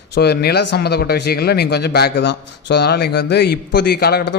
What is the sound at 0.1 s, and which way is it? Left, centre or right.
A man's voice, left.